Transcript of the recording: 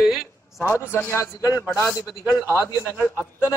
சாது சன்னியாசிகள், மடாதிபதிகள், ஆதீனங்கள் அத்தனை.